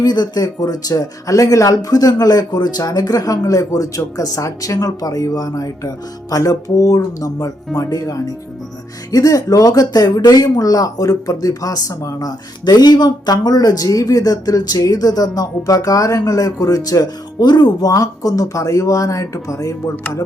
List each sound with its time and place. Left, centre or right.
0.0 s speech: left